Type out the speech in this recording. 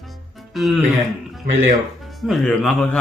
เป็นไง ไม่เร็ว ไม่เหลือนะรสชาติ